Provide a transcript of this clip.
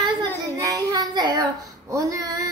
서진의 현서예요. 오늘.